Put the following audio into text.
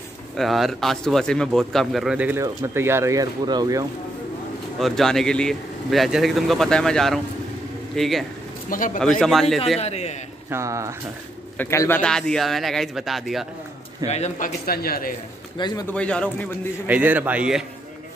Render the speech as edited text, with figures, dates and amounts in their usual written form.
यार आज सुबह से मैं बहुत काम कर रहा हूँ, देख लो मैं तैयार यार पूरा हो गया हूँ और जाने के लिए। जैसे कि तुमको पता है मैं जा रहा हूँ, ठीक है। अभी सामान लेते हैं। हाँ कल बता दिया मैंने गाइस, बता दिया। गाइस हम पाकिस्तान जा रहे हैं। गाइस मैं दुबई जा रहा हूँ अपनी बंदी से। इधर भाई है।